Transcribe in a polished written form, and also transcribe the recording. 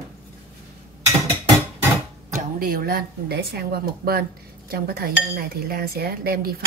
Trộn đều lên, mình để sang qua một bên. Trong cái thời gian này thì Lan sẽ đem đi.